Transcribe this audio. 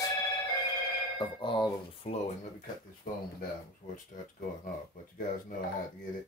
Of all of the flowing. Let me cut this phone down before it starts going off. But you guys know I had to get it.